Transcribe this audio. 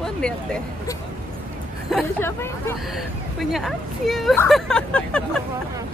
Lihat deh. Siapa ini? Punya aku.